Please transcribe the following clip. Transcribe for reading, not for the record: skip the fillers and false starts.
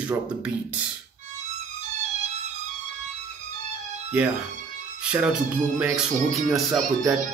Drop the beat. Yeah. Shout out to BlueMax for hooking us up with that